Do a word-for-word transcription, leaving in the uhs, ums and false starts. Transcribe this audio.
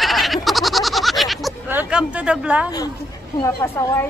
Welcome to the vlog. Nga pasaway.